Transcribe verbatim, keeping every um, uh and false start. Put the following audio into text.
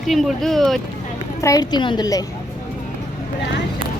Cream ಬುಡ್ದು fried ತಿನ್ನೊಂದುಲ್ಲೆ.